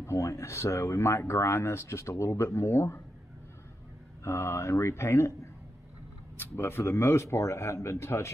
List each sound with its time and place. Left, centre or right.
0.0 s speech: left
4.2 s speech: left